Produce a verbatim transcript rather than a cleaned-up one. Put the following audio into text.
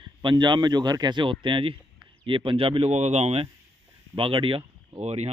पंजाब में जो घर कैसे होते हैं जी, ये पंजाबी लोगों का गांव है बागड़िया। और यहाँ।